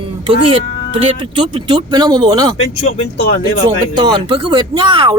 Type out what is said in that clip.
เพิ่นคือเฮ็ด เพิ่นเฮ็ดเป็นจุดเป็นจุดไปเนาะบ่โบเนาะ เป็นช่วงเป็นตอนเลย เป็นช่วงเป็นตอน เพิ่นคือเฮ็ดยาว